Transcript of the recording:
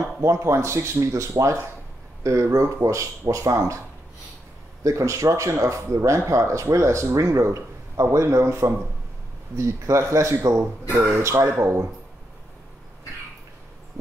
1.6 meters wide road was found. The construction of the rampart as well as the ring road are well known from the classical Trelleborg.